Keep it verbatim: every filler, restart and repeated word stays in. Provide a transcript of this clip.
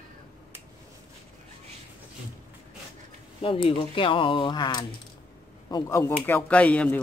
Làm gì có keo hàn. Ông, ông có keo cây em thì.